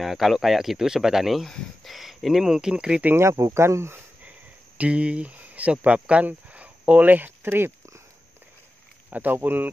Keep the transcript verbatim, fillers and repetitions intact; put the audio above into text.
Nah, kalau kayak gitu Sobat Tani, ini mungkin keritingnya bukan disebabkan oleh trip ataupun.